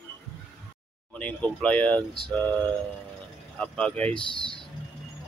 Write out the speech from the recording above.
Mo yung compliance sa APA, guys.